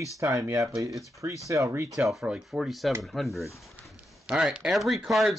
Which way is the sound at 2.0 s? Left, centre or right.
Right.